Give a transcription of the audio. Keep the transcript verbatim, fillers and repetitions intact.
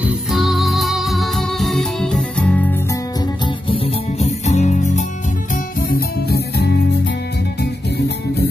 Soi.